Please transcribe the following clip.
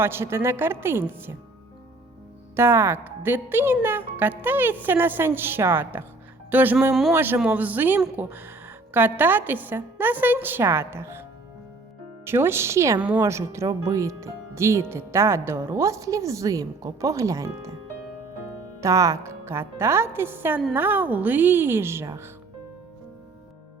Бачите на картинці? Так, дитина катається на санчатах. Тож ми можемо взимку кататися на санчатах. Що ще можуть робити діти та дорослі взимку? Погляньте. Так, кататися на лижах.